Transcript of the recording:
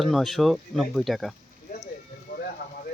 990 টাকা।